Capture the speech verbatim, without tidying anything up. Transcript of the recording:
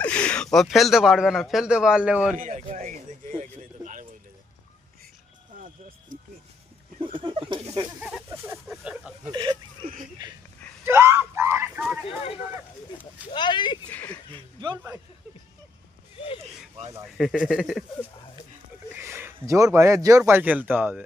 ও ফেলতে পারবে না, ফেলতে পারলে ওর জোর পায়ে, জোর পায়ে খেলতে হবে।